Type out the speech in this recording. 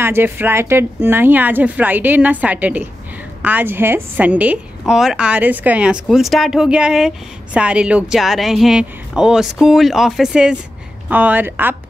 आज है फ्राइडे, नहीं आज है फ्राइडे ना सैटरडे, आज है संडे। और आरएस का यहाँ स्कूल स्टार्ट हो गया है, सारे लोग जा रहे हैं और स्कूल ऑफिसेज। और अब।